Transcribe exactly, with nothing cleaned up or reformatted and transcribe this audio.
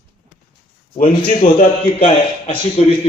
वंचित होतात की काय अशी परिस्थिती.